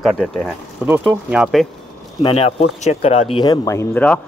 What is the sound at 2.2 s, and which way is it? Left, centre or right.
Speech, left.